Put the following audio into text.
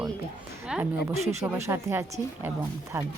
করবে। আমি অবশ্যই সবার সাথে আছি এবং থাকব।